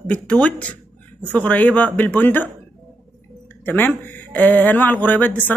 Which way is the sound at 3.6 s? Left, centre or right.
Left.